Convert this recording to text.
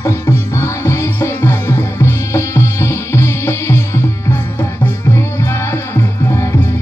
(no speech)